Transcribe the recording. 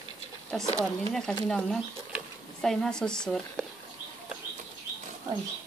ตาสะออนนี่แหละค่ะพี่น้องเนาะ ใส่มาสดๆ โอ้ย